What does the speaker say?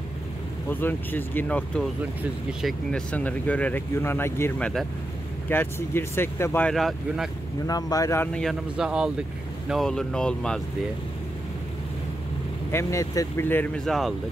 Uzun çizgi nokta uzun çizgi şeklinde sınırı görerek Yunan'a girmeden. Gerçi girsek de Yunan bayrağını yanımıza aldık ne olur ne olmaz diye. Emniyet tedbirlerimizi aldık.